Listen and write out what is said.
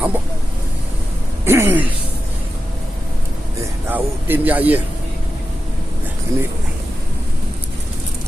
ပေါ့။ဒါကိုတင်ပြရဲဒီနေ့။